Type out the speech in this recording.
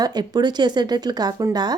ఎప్పుడు చేసేటట్లు కాకుండా.